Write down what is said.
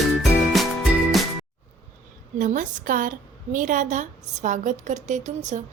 नमस्कार, मी राधा स्वागत करते तुमचं.